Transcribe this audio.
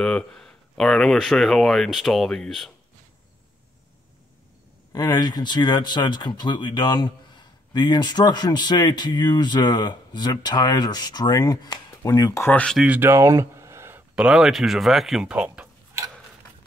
Alright, I'm going to show you how I install these. And as you can see, that side's completely done. The instructions say to use zip ties or string when you crush these down, but I like to use a vacuum pump.